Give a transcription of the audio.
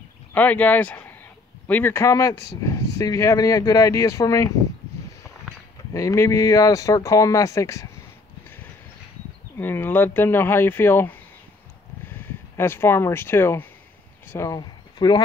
Alright guys, leave your comments. See if you have any good ideas for me. And maybe you ought to start calling Messix and let them know how you feel as farmers too. So if we don't